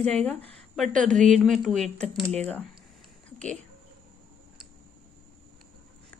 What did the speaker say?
जाएगा, but red में 2.8 तक मिलेगा। ओके।